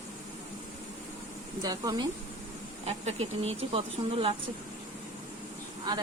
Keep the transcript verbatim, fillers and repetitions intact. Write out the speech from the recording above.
দেখো আমি একটা কেটে নিয়েছি, কত সুন্দর লাগছে। আর।